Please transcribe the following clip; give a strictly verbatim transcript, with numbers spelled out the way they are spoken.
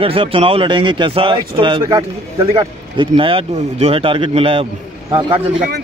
से आप चुनाव लड़ेंगे, कैसा काट जल्दी काट, एक नया जो है टारगेट मिला है अब। हाँ काट जल्दी काट।